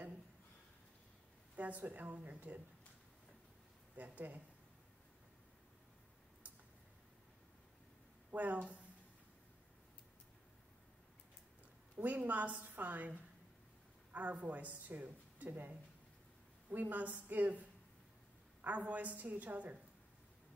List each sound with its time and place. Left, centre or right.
1.8 s a woman's voice: right
3.9 s a woman's voice: right
8.3 s speech: right
12.0 s a woman's voice: right
16.7 s a woman's voice: right
18.6 s a woman's voice: right